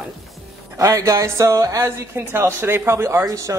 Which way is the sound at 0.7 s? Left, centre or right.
Right.